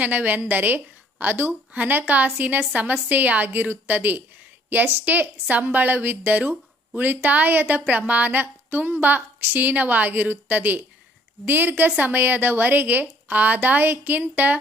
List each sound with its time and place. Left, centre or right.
0.0 s a woman's voice: right